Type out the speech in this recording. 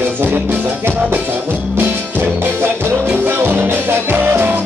Yo soy el mensajero del sabor. El mensajero del sabor, el mensajero.